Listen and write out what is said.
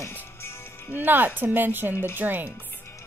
Not to mention the drinks.